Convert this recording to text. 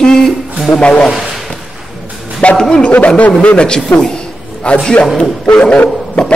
Mbuma wana, bato mwindu oyo banda omemeli na chipoi, azwi yango mpo yango.